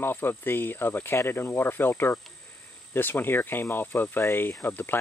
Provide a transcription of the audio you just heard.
Off of a Katadyn water filter. This one here came off of the